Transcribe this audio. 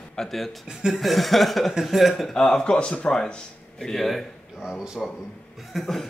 I did. I've got a surprise for you. Okay. Alright, what's up then?